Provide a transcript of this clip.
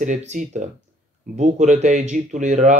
Înțelepțită. Bucură-te a Egiptului.